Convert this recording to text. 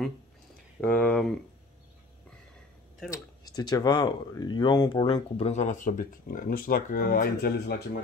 Te rog. Știi ceva? Eu am un problemă cu brânza la slăbit. Nu știu dacă ai înțeles la ce mă